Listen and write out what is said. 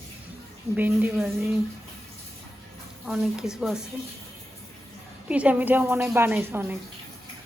ভেন্ডি ভাজি, অনেক কিছু আছে। পিঠা মিঠাও মনে হয় বানাইছে অনেক।